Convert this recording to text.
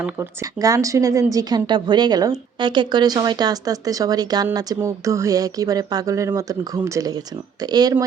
করছে। গান শুনে যেন জিখানটা ভরে গেল। এক এক করে সময়টা আস্তে আস্তে সবারই গান নাচে মুগ্ধ হয়ে একেবারে পাগলের মতন ঘুম চলে গেছিল। তো এর।